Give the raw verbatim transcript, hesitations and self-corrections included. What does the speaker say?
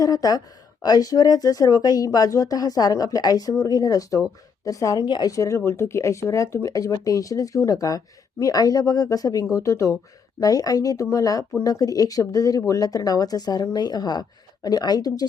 तर आता ऐश्वर्याचं सर्व काही बाजू आता हा सारंग आपल्या आईसमोर घेणार असतो. तर सारंग या ऐश्वर्याला बोलतो की ऐश्वर्या, तुम्ही अजिबात टेन्शनच घेऊ नका. मी आईला बघा कसा बिंगवतो तो. नाही आईने तुम्हाला पुन्हा कधी एक शब्द जरी बोलला तर नावाचा सारंग नाही हा. आणि आई तुमच्या.